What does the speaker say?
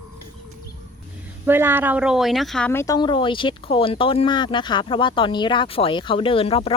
เวลาเราโรยนะคะ ไม่ต้องโรยชิดโคนต้นมากนะคะ เพราะว่าตอนนี้รากฝอยเขาเดินร